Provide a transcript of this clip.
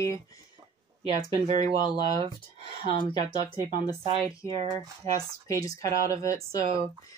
Yeah, it's been very well loved. We've got duct tape on the side here. It has pages cut out of it, so.